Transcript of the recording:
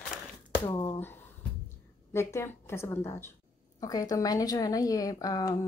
तो देखते हैं कैसे बनता है आज। ओके, तो मैंने जो है ना ये।